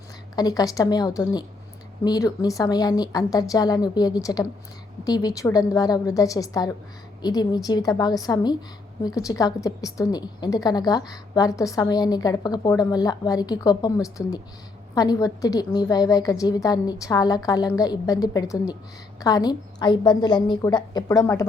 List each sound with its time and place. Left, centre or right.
0.3 s a woman's voice: centre